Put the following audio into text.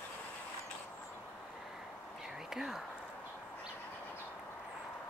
There we go.